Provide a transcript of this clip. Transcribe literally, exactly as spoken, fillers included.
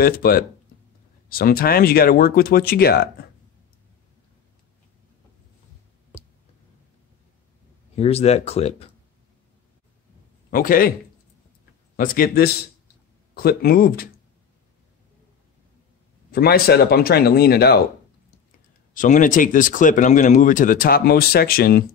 But sometimes you gotta work with what you got. Here's that clip. Okay, let's get this clip moved. For my setup, I'm trying to lean it out. So I'm gonna take this clip and I'm gonna move it to the topmost section.